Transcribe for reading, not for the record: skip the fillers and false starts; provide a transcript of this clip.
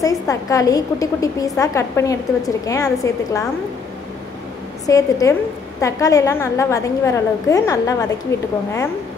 Size தக்காளி குட்டி குட்டி பீஸாக கட் பண்ணி எடுத்து வச்சுருக்கேன், அதை சேர்த்துக்கலாம். சேர்த்துட்டு தக்காளியெல்லாம் நல்லா வதங்கி வர அளவுக்கு நல்லா வதக்கி விட்டுக்கோங்க.